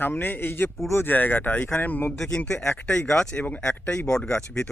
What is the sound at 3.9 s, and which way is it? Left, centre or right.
Speech, centre.